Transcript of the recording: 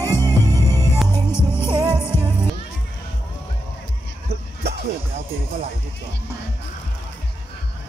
ไปเอาเพลงฝรั่งดีกว่า